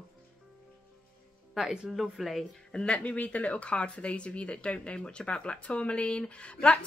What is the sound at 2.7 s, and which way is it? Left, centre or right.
Speech, left.